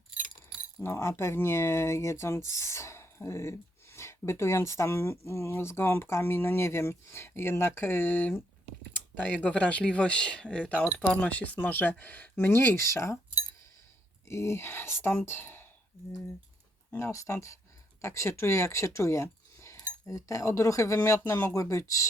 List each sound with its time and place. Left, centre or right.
0.8 s speech: left
9.2 s speech: centre; by 13.1 s left
14.3 s speech: left
16.9 s speech: left